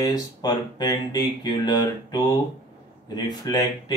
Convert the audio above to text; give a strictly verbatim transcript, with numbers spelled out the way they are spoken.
Perpendicular to reflecting.